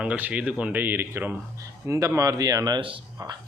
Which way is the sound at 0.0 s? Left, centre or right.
Centre.